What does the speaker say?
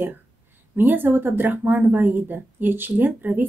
Меня зовут Абдрахманова Аида. Я член правительства.